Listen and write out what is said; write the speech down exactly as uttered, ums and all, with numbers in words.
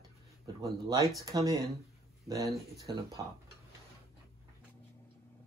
But when the lights come in, then it's gonna pop.